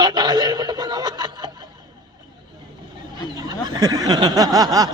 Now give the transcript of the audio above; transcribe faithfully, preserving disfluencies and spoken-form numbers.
ಹೇಳ್ಬಿಟ್ಟು ಮಗವ.